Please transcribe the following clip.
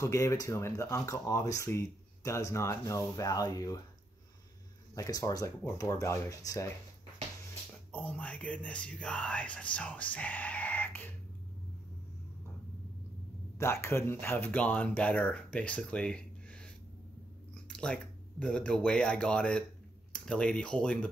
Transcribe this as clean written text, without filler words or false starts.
Gave it to him, and the uncle obviously does not know value, like as far as like, or board value, I should say. But oh my goodness, you guys, that's so sick. That couldn't have gone better, basically. Like the way I got it, the lady holding the